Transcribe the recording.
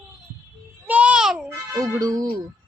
उघडू.